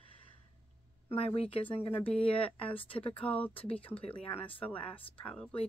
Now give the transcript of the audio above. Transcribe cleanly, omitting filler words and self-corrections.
My week isn't going to be as typical, to be completely honest. The last probably